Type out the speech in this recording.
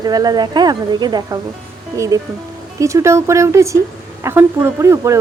বেলা দেখায় আপনাদেরকে দেখাবো। এই দেখুন কিছুটা উপরে উঠেছি, এখন পুরোপুরি উপরে।